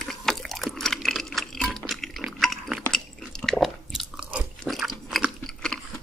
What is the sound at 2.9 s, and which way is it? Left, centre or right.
Chewing, centre.